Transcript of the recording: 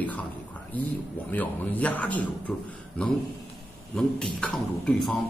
抗这一块，一我们要能压制住，就是能抵抗住对方。